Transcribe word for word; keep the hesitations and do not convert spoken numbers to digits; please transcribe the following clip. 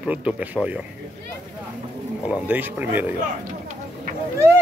Produtor, pessoal, aí, ó. Holandês primeiro aí, ó.